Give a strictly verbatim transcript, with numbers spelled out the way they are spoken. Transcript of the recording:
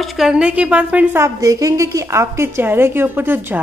wash करने के बाद फ्रेंड्स आप देखेंगे कि आपके चेहरे के ऊपर जो